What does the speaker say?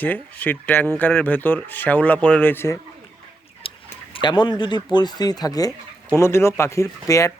সেই ট্যাঙ্কারের ভেতর শ্যাওলা পড়ে রয়েছে। এমন যদি পরিস্থিতি থাকে, কোনোদিনও পাখির পেট।